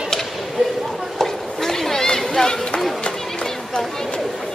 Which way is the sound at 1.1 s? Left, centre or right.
Centre.